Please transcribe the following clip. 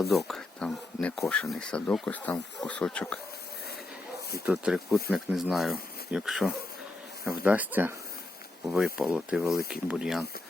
Садок, там не кошений садок, ось там кусочок. І тут трикутник, не знаю, якщо вдасться виполоти великий бур'ян.